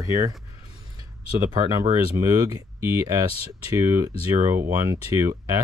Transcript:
Here. So the part number is Moog ES2012S.